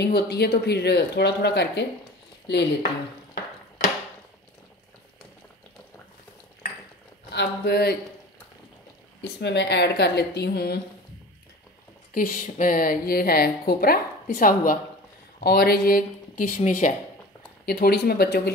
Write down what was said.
होती है तो फिर थोड़ा थोड़ा करके ले लेती हूँ। अब इसमें मैं ऐड कर लेती हूँ ये है खोपरा पिसा हुआ और ये किशमिश है, ये थोड़ी सी मैं बच्चों के।